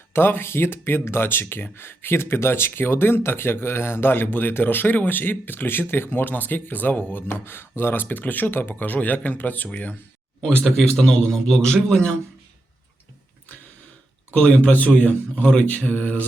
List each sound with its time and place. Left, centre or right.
0.1 s speech: left
10.4 s a man's voice: centre
14.3 s speech: left